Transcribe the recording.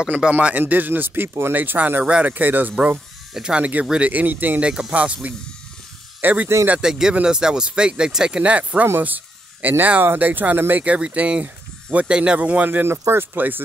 Talking about my indigenous people, and they trying to eradicate us, bro. They're trying to get rid of anything they could possibly, everything that they given us that was fake, they taking that from us. And now they trying to make everything what they never wanted in the first place.